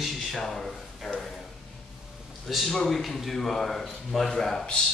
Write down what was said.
Shower area. This is where we can do our mud wraps.